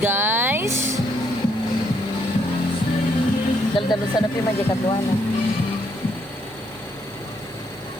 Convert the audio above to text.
Guys. Daldalo sa napi madya kadwana.